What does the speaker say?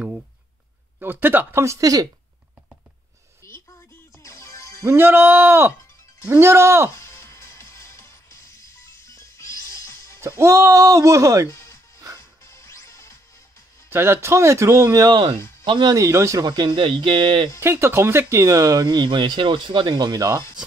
됐다! 33시! 문 열어! 문 열어! 자, 우와, 뭐야, 이거. 자, 일단 처음에 들어오면 화면이 이런 식으로 바뀌는데, 이게 캐릭터 검색 기능이 이번에 새로 추가된 겁니다.